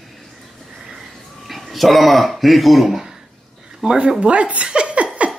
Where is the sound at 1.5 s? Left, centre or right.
Centre.